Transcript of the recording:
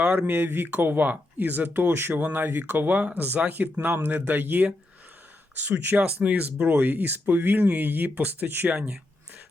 Армія вікова, і за того, що вона вікова, Захід нам не дає сучасної зброї і сповільнює її постачання.